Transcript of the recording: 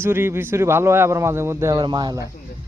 ফিচুরি ভালো হয়, আবার মাঝে মধ্যে আবার মায়া লাগে।